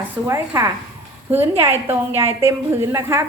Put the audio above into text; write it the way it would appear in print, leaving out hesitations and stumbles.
สวยค่ะ ผืนใหญ่ตรงใหญ่เต็มผืนนะคะ